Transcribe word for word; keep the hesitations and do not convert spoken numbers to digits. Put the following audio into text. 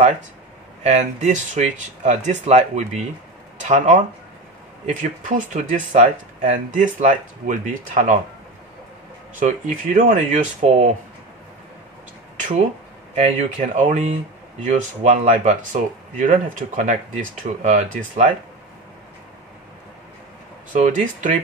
And this switch, uh, this light will be turned on. If you push to this side, and this light will be turned on. So if you don't want to use for two, and you can only use one light bulb, so you don't have to connect this to uh, this light. So these three.